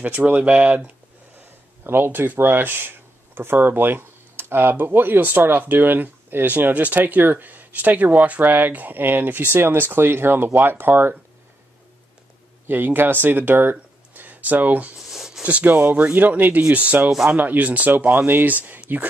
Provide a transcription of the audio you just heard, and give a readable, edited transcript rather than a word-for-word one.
If it's really bad, an old toothbrush, preferably. But what you'll start off doing is, you know, just take your wash rag, and if you see on this cleat here on the white part, yeah, you can kind of see the dirt. So just go over it. You don't need to use soap. I'm not using soap on these.